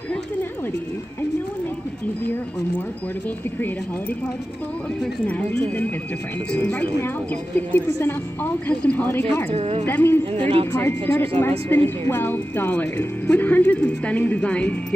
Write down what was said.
Personality. And no one makes it easier or more affordable to create a holiday card full of personality than Vistaprint. Right now, get 60% off all custom holiday cards. That means 30 cards start at less than $12. With hundreds of stunning designs.